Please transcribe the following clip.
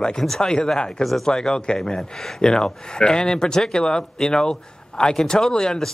I can tell you that, because it's like, okay, man, you know. Yeah. And in particular, you know, I can totally understand.